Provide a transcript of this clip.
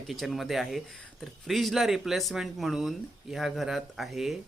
किचनमध्ये आहे. तर फ्रीजला रिप्लेसमेंट म्हणून ह्या घरात आहे.